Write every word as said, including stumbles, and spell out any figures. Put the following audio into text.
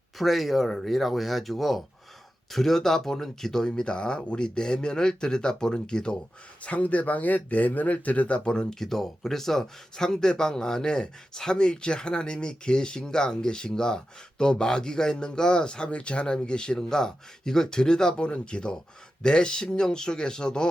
prayer이라고 해가지고 들여다보는 기도입니다. 우리 내면을 들여다보는 기도, 상대방의 내면을 들여다보는 기도. 그래서 상대방 안에 삼위일체 하나님이 계신가 안 계신가, 또 마귀가 있는가 삼위일체 하나님이 계시는가, 이걸 들여다보는 기도. 내 심령 속에서도.